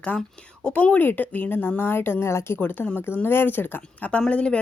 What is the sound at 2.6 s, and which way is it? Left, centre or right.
Speech, left.